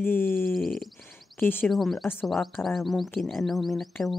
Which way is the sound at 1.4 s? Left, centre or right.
Left.